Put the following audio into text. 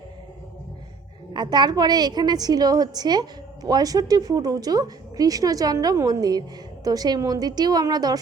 আর তারপরে এখানে ছিল হচ্ছে 65 ফুট উঁচু কৃষ্ণচন্দ্র মন্দির। তো সেই মন্দিরটিও আমরা দর্শন।